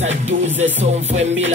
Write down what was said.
Duze, so umfwe mbila.